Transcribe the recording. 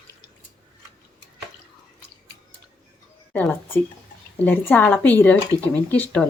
തിളച്ച് എല്ലാവരും ചാള പീര വെട്ടിക്കും, എനിക്കിഷ്ടമല്ല.